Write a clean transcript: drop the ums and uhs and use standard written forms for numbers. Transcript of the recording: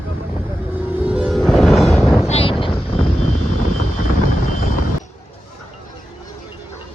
Side.